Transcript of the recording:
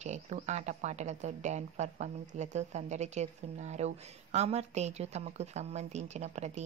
చేస్తూ ఆటపాటలతో డ్యాన్స్ పర్ఫార్మెన్స్లతో సందడి చేస్తున్నారు. అమర్ తేజు తమకు సంబంధించిన ప్రతి